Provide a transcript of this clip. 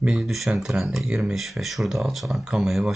Bir düşen trende girmiş ve şurada alçalan kamayı.